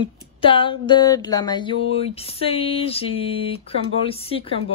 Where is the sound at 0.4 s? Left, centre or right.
Centre.